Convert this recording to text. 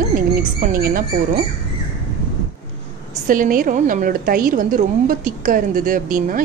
நீங்கள் மிக்ஸ் பண்ணிங்கன்னா போதும். சில நேரம் நம்மளோட தயிர் வந்து ரொம்ப திக்காக இருந்தது அப்படின்னா